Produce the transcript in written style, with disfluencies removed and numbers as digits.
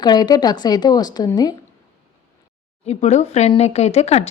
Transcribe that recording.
ఇక్కడైతే టక్స్ అయితే వస్తుంది. ఇప్పుడు ఫ్రంట్ నెక్ అయితే కట్.